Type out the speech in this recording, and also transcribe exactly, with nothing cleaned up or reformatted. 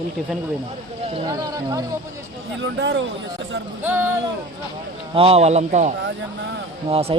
టిఫిన్కి పోయినా. వీళ్ళు ఉంటారు ఎస్ఎస్ఆర్. ఆ, వాళ్ళంతా ఆ సైడ్.